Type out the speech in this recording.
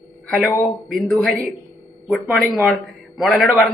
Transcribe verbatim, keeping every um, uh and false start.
Hello Bindu Hari, good morning മോൾ. മോളെന്നോട് പറഞ്ഞു.